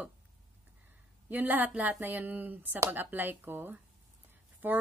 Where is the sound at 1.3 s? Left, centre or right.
Right.